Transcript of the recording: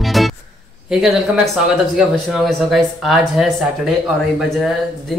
Hey guys, welcome back, स्वागत है आपका first. So guys, आज है सैटरडे और ये बज रहा है दिन।